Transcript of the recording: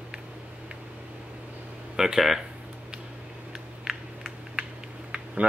Okay. I'm